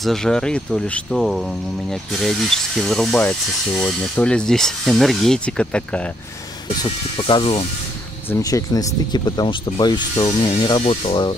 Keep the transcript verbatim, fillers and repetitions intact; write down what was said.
За жары, то ли что, он у меня периодически вырубается сегодня, то ли здесь энергетика такая. Я все-таки покажу вам замечательные стыки, потому что боюсь, что у меня не работала.